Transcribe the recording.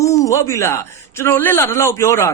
ဟုတ်ပြီလား။ကျွန်တော်လက်လာတဲ့လောက်ပြောတာ။